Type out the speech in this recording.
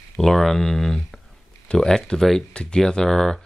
Learn to activate together.